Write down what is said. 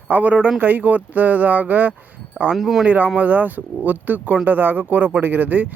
அவருடன் கைகோர்த்ததாக அன்புமணி ராமதாஸ் ஒத்துக் கொண்டதாக கூறப்படுகிறது.